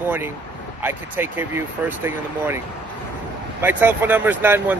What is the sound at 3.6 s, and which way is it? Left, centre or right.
Speech, centre.